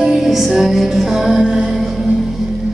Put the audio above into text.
Peace I'd find.